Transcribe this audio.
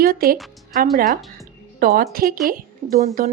ভিডিওতে আমরা ট থেকে দন্ত।